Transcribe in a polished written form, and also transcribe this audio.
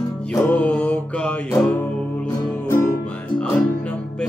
Joka joulu mä annan.